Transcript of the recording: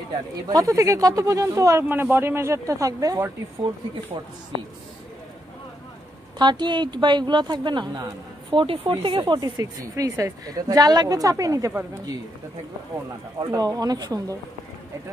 কত থেকে কত পর্যন্ত আর মানে বডি মেজারটা থাকবে? 44 থেকে 46। 38 বা এগুলো থাকবে না? না না, 44 থেকে 46 ফ্রি সাইজ। যার লাগবে চাপিয়ে নিতে পারবেন। জি, এটা থাকবে ওড়নাটা। অনেক সুন্দর। এটা।